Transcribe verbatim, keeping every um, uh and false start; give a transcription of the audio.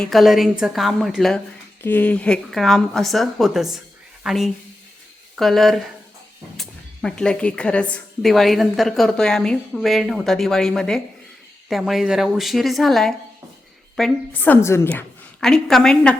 कलरिंगचं काम म्हटलं की हे काम असं होतंच. आणि कलर म्हटलं की खरंच दिवाळीनंतर करतो आहे आम्ही, वेळ नव्हता दिवाळीमध्ये, त्यामुळे जरा उशीर झाला आहे, पण समजून घ्या आणि कमेंट नक्की.